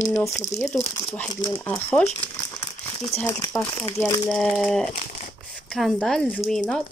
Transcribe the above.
منه في الأبيض وخديت واحد اللون آخر. خديت هاد البارفان ديال سكاندال زوينة.